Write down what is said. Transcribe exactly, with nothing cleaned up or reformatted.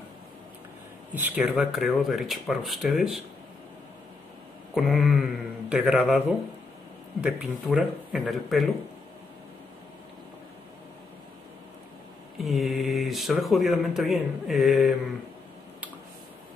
Izquierda, creo, derecha para ustedes, con un degradado de pintura en el pelo. Y se ve jodidamente bien. Eh,